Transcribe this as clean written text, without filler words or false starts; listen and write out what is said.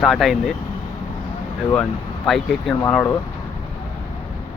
Start అయింది. ఇదిగోండి పైకి ఎక్కిండు మనోడు.